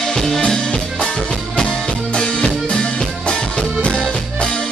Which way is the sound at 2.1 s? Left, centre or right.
Left.